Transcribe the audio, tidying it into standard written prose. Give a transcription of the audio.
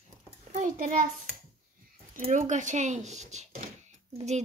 No i teraz druga część, gdy